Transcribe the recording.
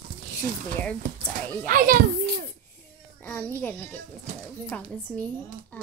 She's weird. Sorry, you guys. I love you. You guys will get used to her. Promise me.